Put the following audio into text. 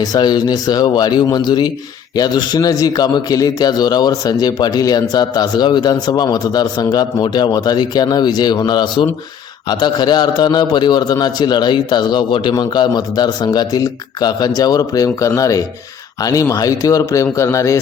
म्हैसाळ योजनेसह वाढीव मंजुरी या दृष्टीनं जी कामं केली त्या जोरावर संजय पाटील यांचा तासगाव विधानसभा मतदारसंघात मोठ्या मताधिक्यानं विजय होणार असून आता खऱ्या अर्थानं परिवर्तनाची लढाई तासगाव कवठेमहांकाळ मतदारसंघातील काकांच्यावर प्रेम करणारे आणि महायुतीवर प्रेम करणारे.